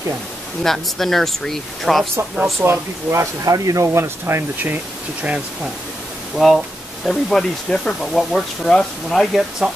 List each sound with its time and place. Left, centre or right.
0.7 s speech: centre
2.6 s speech: right
3.8 s speech: right
5.2 s speech: centre
6.3 s speech: centre
9.6 s speech: centre